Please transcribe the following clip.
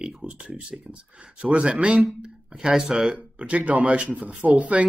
equals 2 seconds. So what does that mean? Okay, so projectile motion for the full thing.